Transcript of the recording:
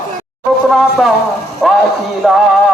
লোকনাথম।